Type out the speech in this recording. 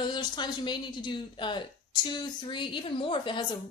There's times you may need to do 2, 3, even more if it has a